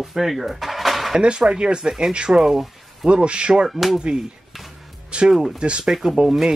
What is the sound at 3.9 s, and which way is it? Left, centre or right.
Speech, centre.